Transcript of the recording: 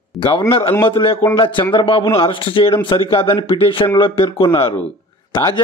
Governor అనుమతి లేకుండా చంద్రబాబును అరెస్టు చేయడం సరికాదని పిటిషన్లో పేర్కొన్నారు. తాజా.